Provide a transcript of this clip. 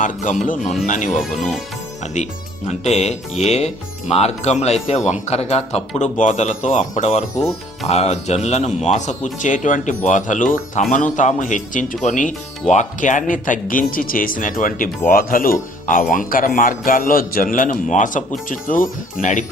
మార్గములు నున్నని వగును. అది అంటే ఏ మార్గములైతే వంకరగా తప్పుడు బోధలతో అప్పటి వరకు ఆ జనులను మోసపుచ్చేటువంటి బోధలు, తమను తాము హెచ్చించుకొని వాక్యాన్ని తగ్గించి చేసినటువంటి బోధలు, ఆ వంకర మార్గాల్లో జనులను మోసపుచ్చుతూ.